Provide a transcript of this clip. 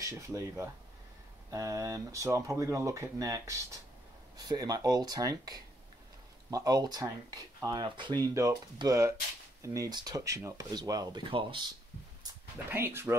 Shift lever. So I'm probably going to look at next fitting my oil tank. My oil tank I have cleaned up, but it needs touching up as well because the paint's